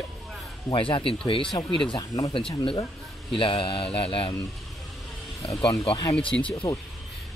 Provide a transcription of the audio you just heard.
Ngoài ra tiền thuế sau khi được giảm 50% nữa thì là còn có 29 triệu thôi.